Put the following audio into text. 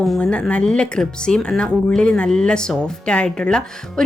പൊങ്ങുന്ന നല്ല ക്രിപ്സിയും എന്നാൽ ഉള്ളിൽ നല്ല സോഫ്റ്റായിട്ടുള്ള ഒരു